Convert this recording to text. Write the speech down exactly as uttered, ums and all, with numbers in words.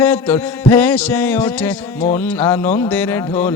ভেতর ভেসে ওঠে মন আনন্দের ঢোল।